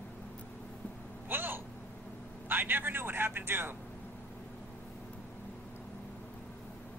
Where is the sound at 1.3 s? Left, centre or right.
Right.